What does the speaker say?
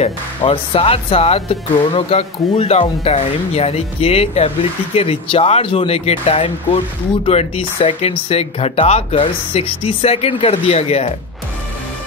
और साथ साथ क्रोनो का cool down time यानी कि एबिलिटी के रिचार्ज होने के टाइम को 220 सेकंड से घटाकर 60 सेकंड कर दिया गया है।